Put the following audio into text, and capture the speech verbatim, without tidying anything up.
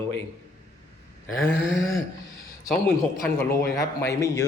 เอง อ่า สองหมื่นหกพันกว่าโลเองครับ ไม่ไม่เยอะ